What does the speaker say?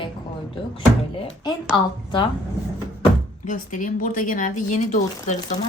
Koyduk şöyle. En altta göstereyim. Burada genelde yeni doğdukları zaman.